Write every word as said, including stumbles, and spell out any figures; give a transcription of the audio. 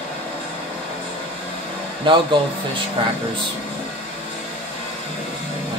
No goldfish crackers.